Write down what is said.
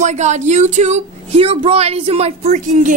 My god, YouTube, Herobrine is in my freaking game.